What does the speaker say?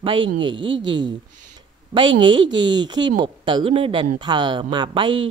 Bay nghĩ gì? Bay nghĩ gì khi mục tử nơi đền thờ mà bay?